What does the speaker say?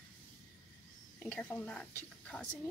Being careful not to cause any